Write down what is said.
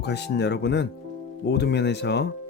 하신 여러분은 모든 면에서